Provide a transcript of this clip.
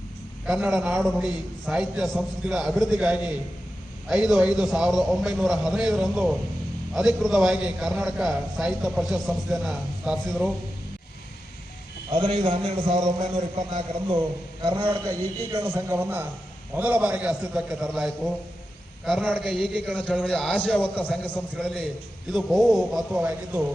ಕನ್ನಡ ನಾಡು ನುಡಿ ಸಾಹಿತ್ಯ ಸಂಸ್ಕೃತಿಗಳ ಅಭಿವೃದ್ಧಿಗಾಗಿ 5-5-1915ರಂದು ಅಧಿಕೃತವಾಗಿ ಕರ್ನಾಟಕ ಸಾಹಿತ್ಯ ಪರಿಷತ್ ಸಂಸ್ಥೆಯನ್ನು ಸ್ಥಾಪಿಸಿದರು. 15-12-1924ರಂದು ಕರ್ನಾಟಕ ಏಕೀಕರಣ ಸಂಘವನ್ನ ಮೊದಲ ಬಾರಿಗೆ ಅಸ್ತಿತ್ವಕ್ಕೆ ತರಲಾಯಿತು. ಕರ್ನಾಟಕ ಏಕೀಕರಣ ಚಳವಳಿಯ ಆಶಯ ಹೊತ್ತ ಸಂಘ ಸಂಸ್ಥೆಗಳಲ್ಲಿ ಇದು ಬಹು ಮಹತ್ವವಾಗಿದ್ದು.